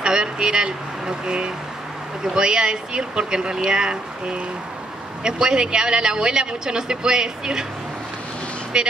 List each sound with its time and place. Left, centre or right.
0.0 s speech: centre
5.2 s speech: centre
8.7 s speech: centre